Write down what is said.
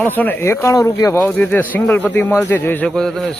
391 રૂપિયા ભાવ થયો છે. સિંગલ પત્તી માલ છે, જોઈ શકો છો તમે.